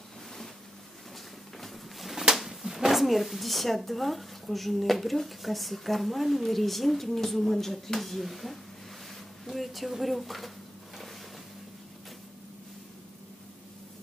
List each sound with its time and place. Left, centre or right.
1.6 s speech: centre